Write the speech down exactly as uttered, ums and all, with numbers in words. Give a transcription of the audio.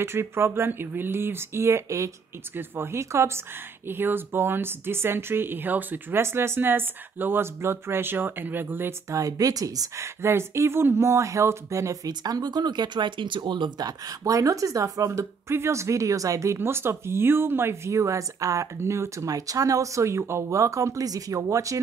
Problem, it relieves earache, it's good for hiccups, it heals burns, dysentery, it helps with restlessness, lowers blood pressure, and regulates diabetes. There is even more health benefits, and we're going to get right into all of that. But I noticed that from the previous videos I did, most of you, my viewers, are new to my channel, so you are welcome. Please, if you're watching,